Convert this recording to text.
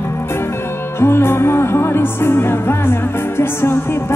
Oh Lord, my heart is in Havana. There's something.